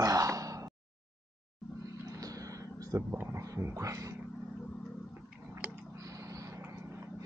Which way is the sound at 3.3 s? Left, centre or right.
Right.